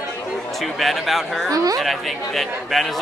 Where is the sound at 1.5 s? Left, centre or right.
Right.